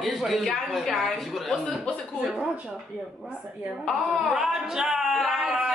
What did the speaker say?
Gang gang. What's it called? Raja. Yeah, yeah. Oh, Raja.